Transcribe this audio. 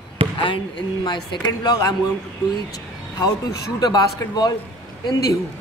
And in my second vlog, I'm going to teach how to shoot a basketball in the hoop.